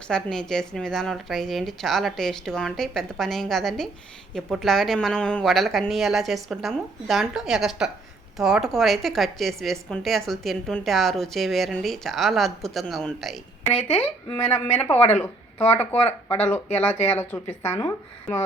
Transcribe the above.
ఒకసారి నేను చేసిన విధానంలో ట్రై చేయండి, చాలా టేస్ట్గా ఉంటాయి. పెద్ద పని ఏం కాదండి. ఎప్పట్లాగానే మనం వడలకు అన్నీ ఎలా చేసుకుంటామో దాంట్లో ఎగస్ట్రా తోటకూర అయితే కట్ చేసి వేసుకుంటే అసలు తింటుంటే ఆ రుచే వేరండి, చాలా అద్భుతంగా ఉంటాయి. నేనైతే మినప వడలు, తోటకూర వడలు ఎలా చేయాలో చూపిస్తాను.